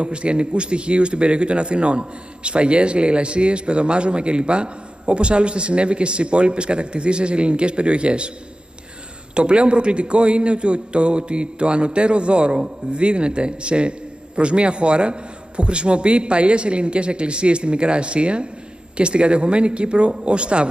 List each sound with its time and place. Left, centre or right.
0.0 s a man's voice: right
9.3 s a man's voice: right